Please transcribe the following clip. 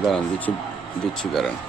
দাঁড়ান, দিচ্ছি দিচ্ছি, দাঁড়ান।